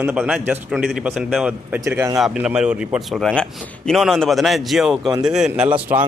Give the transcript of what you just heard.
வந்து பார்த்தீங்கன்னா ஜஸ்ட் 23% தான் வச்சிருக்காங்க அப்படின்ற மாதிரி ஒரு ரிப்போர்ட் சொல்கிறாங்க. இன்னொன்று வந்து பார்த்தீங்கன்னா ஜியோவுக்கு வந்து நல்லா ஸ்ட்ராங்.